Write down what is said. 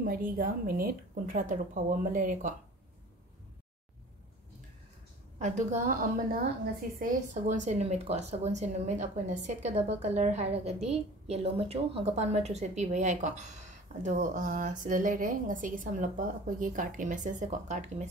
4ꯒ ꯃꯤꯅꯤꯠ 36 ꯐꯥꯎꯕ ꯑꯃ ꯂꯩꯔꯦꯀꯣ। ꯑꯗꯨꯒ ꯑꯃꯅ ꯉꯁꯤꯁꯦ ꯁꯒꯣꯜꯁꯦꯟ ꯅꯨꯃꯤꯠꯀꯣ। ꯁꯒꯣꯜꯁꯦꯟ ꯅꯨꯃꯤꯠ ꯑꯩꯈꯣꯏꯅ ꯁꯦꯠꯀꯗꯕ ꯀꯂꯔ ꯍꯥꯏꯔꯒꯗꯤ ꯌꯦꯜꯂꯣ ꯃꯆꯨ, ꯍꯪꯒꯄꯥꯟ ꯃꯆꯨ ꯁꯦꯠꯄꯤꯕ ꯌꯥꯏꯀꯣ। ꯑꯗꯣ ꯁꯤꯗ ꯂꯩꯔꯦ ꯉꯁꯤꯒꯤ ꯁꯝꯂꯞꯄ ꯑꯩꯈꯣꯏꯒꯤ ꯀꯥꯔꯠꯀꯤ ꯃꯦꯁꯦꯖꯁꯦꯀꯣ। ꯀꯥꯔꯠꯀꯤ।